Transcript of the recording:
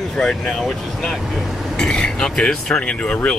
Right now, which is not good. Okay, this is turning into a real